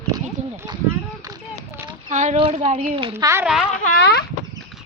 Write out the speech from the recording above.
इथून जायचं. हा रोड गाडगीळवाडी. हा.